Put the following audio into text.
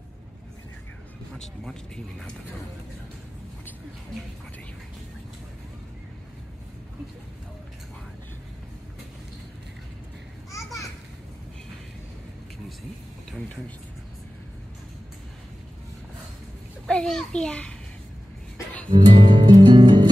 Watch Avery, not the phone. Watch Avery. Watch. Can you see? Turn. Arabia.